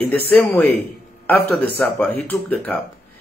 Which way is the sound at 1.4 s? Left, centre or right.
Right.